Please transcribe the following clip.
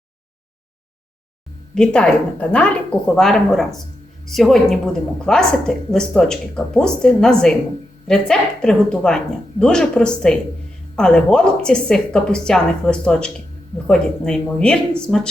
Вітаю на каналі Куховаримо разом. Сьогодні будемо квасити листочки капусти на зиму. Рецепт приготування дуже простий, але голубці з цих капустяних листочків виходять неймовірно смачні.